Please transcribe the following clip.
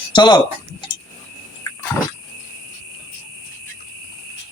চলো।